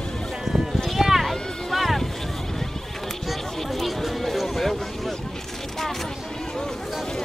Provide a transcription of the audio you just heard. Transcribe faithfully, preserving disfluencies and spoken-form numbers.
Tía, hay que jugar.